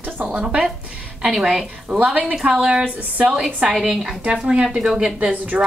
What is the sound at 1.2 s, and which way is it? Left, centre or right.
Speech, centre.